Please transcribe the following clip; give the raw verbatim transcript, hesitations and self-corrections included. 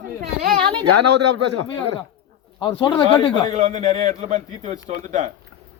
யாருன்னா ஒருத்தர் அப்புறம் பேசுங்க. அவர் சொல்றதை கேட்டுங்க. குறைகளை வந்து நிறைய இடத்துல போய் தீர்த்து வச்சுட்டு வந்துட்டேன்.